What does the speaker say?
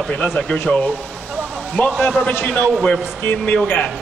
別咧就叫做 Mocha Frappuccino with Skim Milk 嘅。